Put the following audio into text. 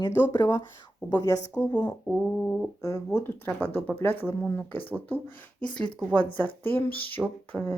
Добрива, обов'язково у воду треба додати лимонну кислоту і слідкувати за тим, щоб